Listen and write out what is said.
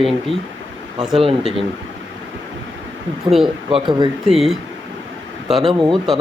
ఏంటి, అసలు అంటే ఏంటి? ఇప్పుడు ఒక వ్యక్తి ధనము తన.